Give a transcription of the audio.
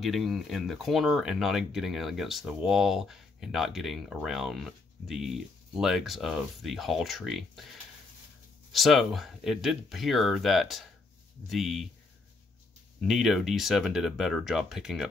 Getting in the corner and not getting against the wall and not getting around the legs of the Halltree. So it did appear that the Neato D7 did a better job picking up